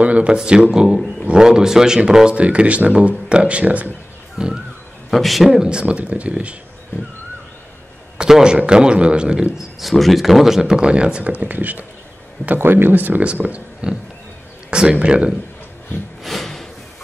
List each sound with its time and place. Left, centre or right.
0.0 s speech: right
0.4 s speech: centre
4.4 s speech: centre
5.1 s a man's voice: centre
5.6 s speech: centre
8.2 s speech: centre
9.6 s speech: centre; by 11.3 s right
11.3 s speech: right
13.2 s speech: right
14.7 s a sound: centre
15.0 s speech: right
16.2 s a sound: centre